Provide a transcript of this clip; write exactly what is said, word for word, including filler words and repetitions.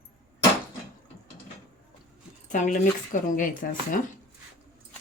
चांगलं मिक्स करून घ्यायचं असं.